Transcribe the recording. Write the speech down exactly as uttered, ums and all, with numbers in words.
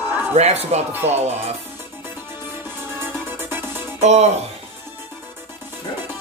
Raft's about to fall off. Oh. Yeah.